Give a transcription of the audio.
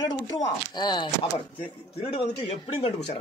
திருடு விட்டுருவான். அப்புறம் திருடு வந்துட்டு எப்படியும் கண்டுபிடிச்சிடறான்.